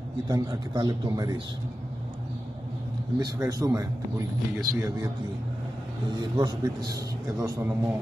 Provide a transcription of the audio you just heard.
Ήταν αρκετά λεπτομερής. Εμείς ευχαριστούμε την πολιτική ηγεσία, διότι οι εκπρόσωποι της εδώ στο νομό.